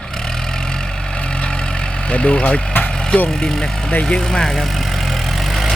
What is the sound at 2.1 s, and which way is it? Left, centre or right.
Speech, left.